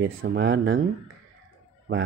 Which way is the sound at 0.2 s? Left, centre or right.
Right.